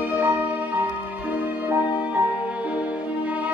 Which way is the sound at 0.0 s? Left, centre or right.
Right.